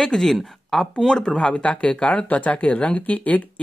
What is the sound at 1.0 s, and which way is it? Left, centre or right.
Speech, centre.